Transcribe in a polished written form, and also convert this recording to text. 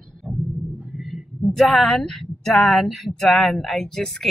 Done, done, done. I just came.